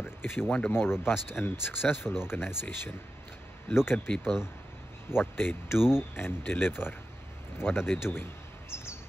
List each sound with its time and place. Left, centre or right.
0.0 s a sound: left
0.7 s speech: left
4.2 s speech: centre
5.1 s speech: left
5.8 s speech: centre
6.1 s speech: left
7.5 s bird: left